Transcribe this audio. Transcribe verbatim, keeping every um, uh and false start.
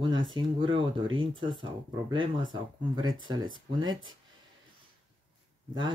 Una singură, o dorință sau o problemă sau cum vreți să le spuneți. Da?